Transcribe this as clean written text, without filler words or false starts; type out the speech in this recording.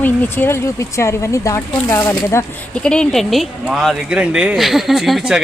ఇన్ని చీరలు చూపించారు, ఇవన్నీ దాటుకొని రావాలి కదా. ఇక్కడ ఏంటండి? మా దగ్గర అండి చూపించా.